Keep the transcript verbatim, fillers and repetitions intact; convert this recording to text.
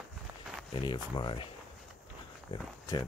any of my, you know, tent.